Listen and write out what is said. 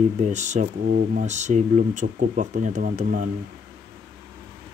Besok. Oh, masih belum cukup waktunya teman-teman.